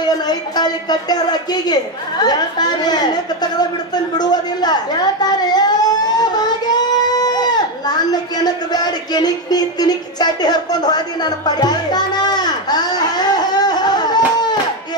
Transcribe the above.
ಏನ್ ಐತಾಳಿ ಕಟ್ಟ್ಯಾರ ಅಕ್ಕಿಗೆ ಹೇಳ್ತಾರೆ. ನೆಕ್ ತೆಗೆದ ಬಿಡ್ತಾನೆ, ಬಿಡುವುದಿಲ್ಲ. ಹೇಳ್ತಾರೆ. ನನ್ನ ಕೆನಕ್ ಬ್ಯಾಡ, ಕೆನಿಕ್ ನೀ ತಿನಿಕ್ ಚಾಟಿ ಹರ್ಕೊಂಡ್ ಹೋದಿ ನನ್ನ ಪಡಿ. ಹೇಳ್ತಾನ.